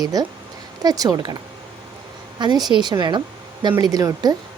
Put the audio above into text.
ചെയ്ത് തച്ച് കൊടുക്കണം. അതിനുശേഷം വേണം നമ്മളിതിലോട്ട്.